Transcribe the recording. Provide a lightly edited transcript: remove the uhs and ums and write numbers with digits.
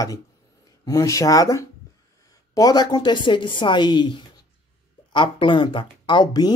Manchada. Pode acontecer de sair a planta albina.